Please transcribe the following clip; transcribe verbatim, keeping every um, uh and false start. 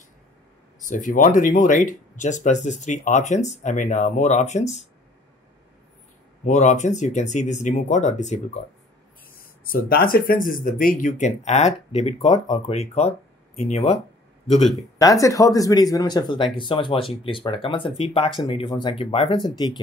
So if you want to remove, right, just press these three options. I mean, uh, more options. More options. You can see this remove card or disable card. So that's it, friends. This is the way you can add debit card or credit card in your Google Pay. That's it. Hope this video is very much helpful. Thank you so much for watching. Please put comments and feedbacks in media forms. Thank you. Bye, friends, and take care.